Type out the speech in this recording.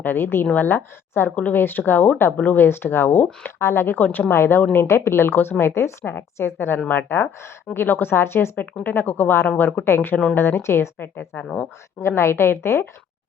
దీనివల్ల సరుకులు వేస్ట్ కావు, డబ్బులు వేస్ట్ కావు. అలాగే కొంచెం మైదా ఉండింటే పిల్లల కోసం అయితే స్నాక్స్ చేశానమాట. ఇంక ఇలా ఒకసారి చేసి పెట్టుకుంటే నాకు ఒక వారం వరకు టెన్షన్ ఉండదని చేసి పెట్టేశాను. ఇంకా నైట్ అయితే.